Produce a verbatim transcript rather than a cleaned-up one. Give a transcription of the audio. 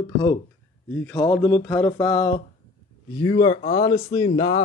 Pope. You called him a pedophile. You are honestly not.